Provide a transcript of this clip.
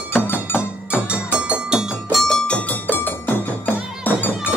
(no speech)